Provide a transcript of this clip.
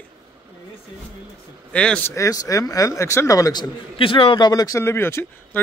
S, S, M, L, XL, double XL। କିଛିଟା double ଏକ୍ସେଲ୍ରେ ବି ଅଛି। ତ।